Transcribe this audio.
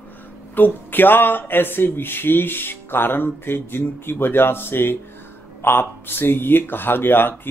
तो क्या ऐसे विशेष कारण थे जिनकी वजह से आपसे ये कहा गया कि